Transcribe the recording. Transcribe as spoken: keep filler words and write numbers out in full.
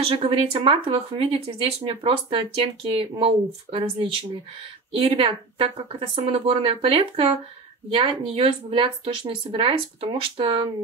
Если же говорить о матовых, вы видите, здесь у меня просто оттенки маув различные. И, ребят, так как это самонаборная палетка, я от нее избавляться точно не собираюсь, потому что